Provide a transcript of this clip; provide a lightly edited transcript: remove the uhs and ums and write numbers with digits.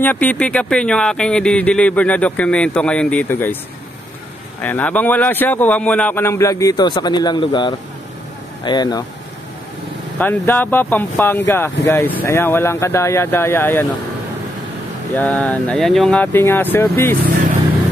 Niya pipick upin yung aking i-deliver na dokumento ngayon dito, guys. Ayan, habang wala siya, kuha muna ako ng vlog dito sa kanilang lugar. Ayan, oh. Candaba, Pampanga, guys. Ayan, walang kadaya-daya. Ayan, oh. Ayan, ayan yung ating service.